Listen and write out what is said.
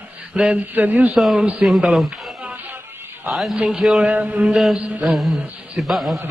Let's tell you something, pardon. I think you'll understand. C'est bas, hein.